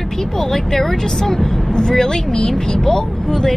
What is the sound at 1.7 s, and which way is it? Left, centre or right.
Speech, left.